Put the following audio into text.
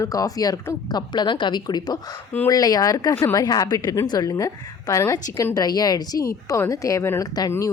காஃபியாக இருக்கட்டும், கப்பில் தான் கவி குடிப்போம். உங்களில் யாருக்கு அந்த மாதிரி ஹேபிட் இருக்குன்னு சொல்லுங்கள். பாருங்கள், சிக்கன் ட்ரை ஆகிடுச்சு. இப்போ வந்து தேவையான அளவுக்கு தண்ணி.